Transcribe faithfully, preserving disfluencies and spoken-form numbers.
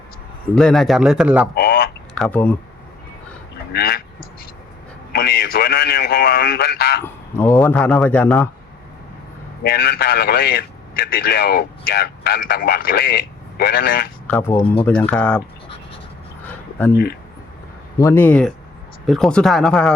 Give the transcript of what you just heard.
เลยนะอาจารย์เลยท่านหลับ อ๋อ ครับผม อืมมื้อนี้สวยหน่อยนึงเพราะว่ามันวันพระ โอ้วันพระเนาะพระอาจารย์เนาะ แม่นวันพระเราก็เลยจะติดแล้วจากการตักบาตรก็เลยสวยหน่อยนึง ครับผมบ่เป็นหยังครับ อันงวดนี้เป็นโค้งสุดท้ายเนาะพระ